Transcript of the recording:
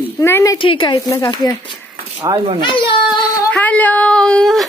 नहीं नहीं ठीक है, इतना काफी है। हेलो। हेलो।